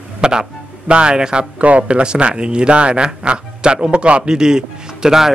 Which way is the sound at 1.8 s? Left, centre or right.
Right.